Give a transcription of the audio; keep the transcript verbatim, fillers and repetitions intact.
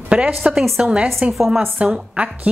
Presta atenção nessa informação aqui.